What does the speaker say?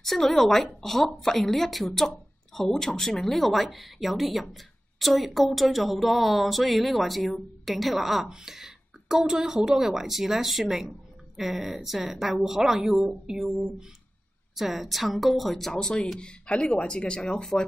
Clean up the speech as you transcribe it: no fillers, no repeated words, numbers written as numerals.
升到呢個位，哦，發現呢一條燭好長，說明呢個位有啲人追高追咗好多哦，所以呢個位置要警惕啦啊！高追好多嘅位置咧，說明即係大戶可能要即係趁高去走，所以喺呢個位置嘅時候有貨。